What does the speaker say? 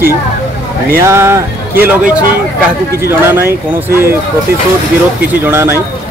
ନିଆଁ କିଏ ଲଗେଇଛି କାହାକୁ କିଛି ଜଣା ନାହିଁ, କୌଣସି ପ୍ରତିଶୋଧ ବିରୋଧ କିଛି ଜଣା ନାହିଁ।